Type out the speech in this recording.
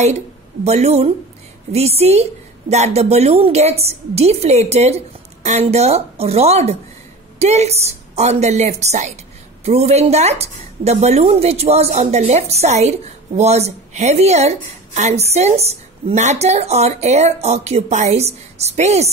Balloon, we see that the balloon gets deflated and the rod tilts on the left side, proving that the balloon which was on the left side was heavier, and since matter or air occupies space.